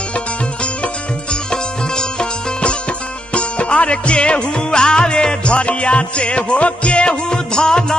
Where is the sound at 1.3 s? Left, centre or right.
Left.